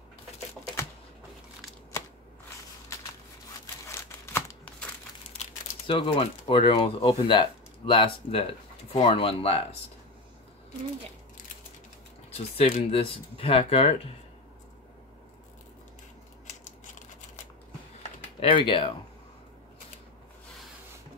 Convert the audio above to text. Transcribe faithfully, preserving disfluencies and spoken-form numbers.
So go in order and we'll open that last, that foreign one last. Okay. So saving this pack art. There we go.